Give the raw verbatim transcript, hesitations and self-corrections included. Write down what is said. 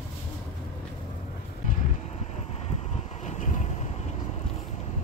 (no speech)